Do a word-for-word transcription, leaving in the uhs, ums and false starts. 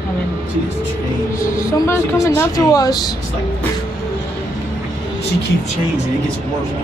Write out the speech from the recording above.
She just changed. Somebody's coming after us. It's like she keeps changing. It gets worse.